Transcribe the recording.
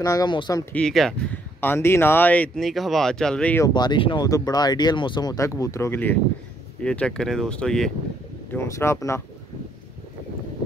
तरह का मौसम ठीक है, आंधी ना आए, इतनी का हवा चल रही हो, बारिश ना हो तो बड़ा आइडियल मौसम होता है कबूतरों के लिए। ये चेक करें दोस्तों, ये झोंसरा अपना।